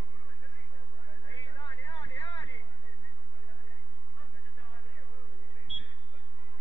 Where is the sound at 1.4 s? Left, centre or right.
Left.